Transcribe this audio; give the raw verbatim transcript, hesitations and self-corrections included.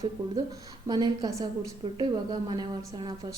ಕುಡಿದು ಮನೇಲಿ ಕಸ ಗುಡಿಸ್ಬಿಟ್ಟು ಇವಾಗ ಮನೆ ಒರೆಸೋಣ ಫಸ್ಟ್.